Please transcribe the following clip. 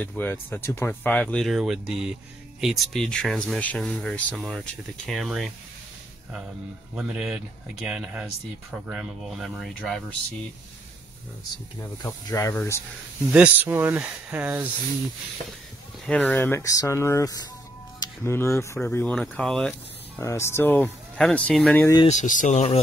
With the 2.5 liter with the 8-speed transmission, very similar to the Camry. Limited, again, has the programmable memory driver's seat, so you can have a couple drivers. This one has the panoramic sunroof, moonroof, whatever you want to call it. Still haven't seen many of these, so still don't really